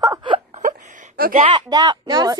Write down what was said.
Okay. That was.